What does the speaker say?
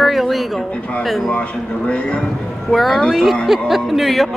Very illegal. And where are we? New York.